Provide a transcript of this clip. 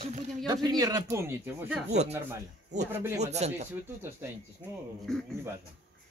Да примерно помните, в общем, все нормально. Не проблема, даже если вы тут останетесь, ну, неважно.